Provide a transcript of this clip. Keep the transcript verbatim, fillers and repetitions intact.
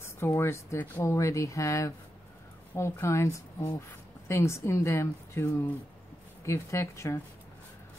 Stores that already have all kinds of things in them to give texture.